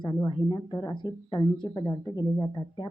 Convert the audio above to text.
चालू आहे ना, तर असे तळणीचे पदार्थ केले जातात. त्या.